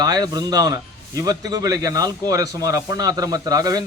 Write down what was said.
ರಾಯರ ಬೃಂದಾವನ. ಇವತ್ತಿಗೂ ಬೆಳಗ್ಗೆ 4:30 ಸುಮಾರು ಅಪ್ಪಣ್ಣಾತರ ಮತ್ತು ರಾಘವೇಂದ್ರ.